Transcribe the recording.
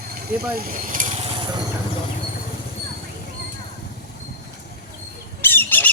Bai.